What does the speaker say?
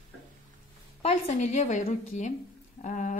Пальцами левой руки.